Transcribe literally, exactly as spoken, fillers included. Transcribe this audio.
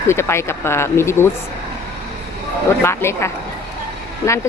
คือจะไปกับ minibus รถบัสเล็กค่ะ นั่นก็